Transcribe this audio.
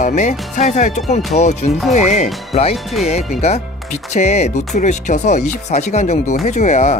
다음에 살살 조금 저어준 후에 라이트에, 그러니까 빛에 노출을 시켜서 24시간 정도 해줘야.